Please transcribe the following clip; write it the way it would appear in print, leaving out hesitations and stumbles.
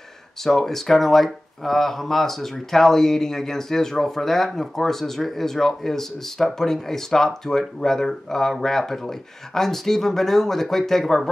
So it's kind of like Hamas is retaliating against Israel for that, and of course Israel is putting a stop to it rather rapidly. I'm Stephen Ben-Nun with a quick take of our